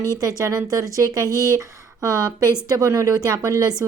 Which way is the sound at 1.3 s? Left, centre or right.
Left.